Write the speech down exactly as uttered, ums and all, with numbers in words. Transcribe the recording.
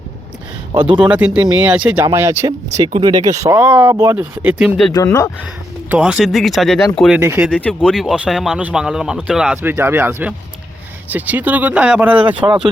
ও দুটো না তিনটে মেয়ে আছে, জামাই আছে, সিকিউরিটি রেখে সব ওর এতিমদের জন্য ত্বহা সিদ্দিকি চাচা যান করে রেখে দিয়েছে। গরিব অসহায় মানুষ, বাংলার মানুষ তারা আসবে যাবে আসবে। সে চিত্র কিন্তু আমি আপনাদের কাছে সরাসরি।